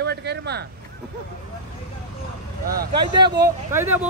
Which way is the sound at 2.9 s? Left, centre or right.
Right.